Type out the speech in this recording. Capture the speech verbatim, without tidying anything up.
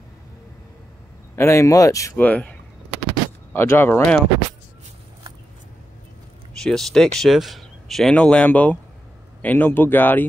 It ain't much, but I drive around. She a stick shift. She ain't no Lambo. Ain't no Bugatti.